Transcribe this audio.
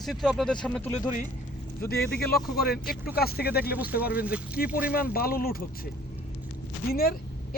চিত্র আপনাদের সামনে তুলে ধরি। যদি এদিকে লক্ষ্য করেন, একটু কাছ থেকে দেখলে বুঝতে পারবেন যে কি পরিমাণ বালু লুট হচ্ছে। দিনের।